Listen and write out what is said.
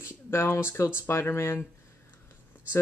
That almost killed Spider-Man. So.